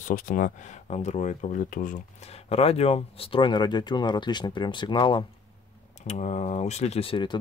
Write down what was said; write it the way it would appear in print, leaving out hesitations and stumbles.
Собственно, Android по Bluetooth. Радио, встроенный радиотюнер, отличный прием сигнала. Усилитель серии T2.